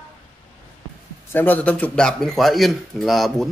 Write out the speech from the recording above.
Xem đo từ tâm trục đạp đến khóa yên là 4.